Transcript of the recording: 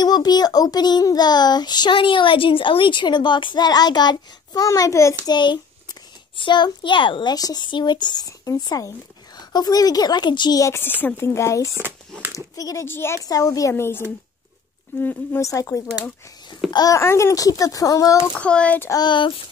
We will be opening the Shining Legends Elite Trainer box that I got for my birthday. So, yeah, let's just see what's inside. Hopefully we get like a GX or something, guys. If we get a GX, that will be amazing. Most likely will. I'm going to keep the promo card of